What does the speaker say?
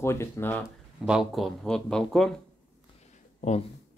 Ходит на балкон. Вот балкон. Он.